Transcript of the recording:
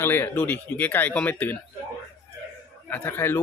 เลยอ่ะดูดิอยู่ใกล้ๆก็ไม่ตื่น ถ้าใครรู้